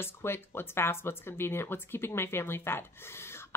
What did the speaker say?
Quick, what's fast, what's convenient, what's keeping my family fed.